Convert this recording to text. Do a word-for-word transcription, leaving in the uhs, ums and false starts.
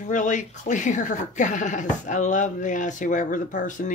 Really clear, guys. I love this. Whoever the person